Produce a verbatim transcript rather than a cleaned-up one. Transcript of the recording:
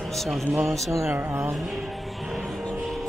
像什么香奈儿啊。